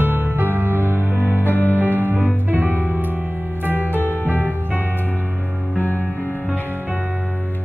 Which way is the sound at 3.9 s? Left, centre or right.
Left.